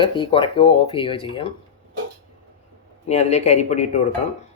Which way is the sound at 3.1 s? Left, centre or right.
Left.